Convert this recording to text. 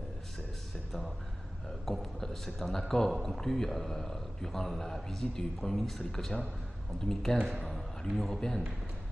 C'est un accord conclu durant la visite du Premier ministre Li Keqiang en 2015 à l'Union européenne.